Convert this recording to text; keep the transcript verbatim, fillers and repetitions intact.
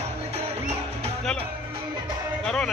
चलो करो ना।